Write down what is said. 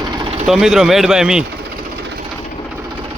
તો મિત્રો, made by me.